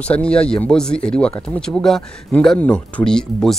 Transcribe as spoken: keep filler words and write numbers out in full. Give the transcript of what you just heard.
Lusaniya y'emboozi eri wakati mu kibuga nga nno tuli.